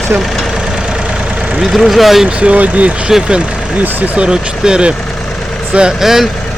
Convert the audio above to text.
Відгружаємо сьогодні Шифенг 244 CL.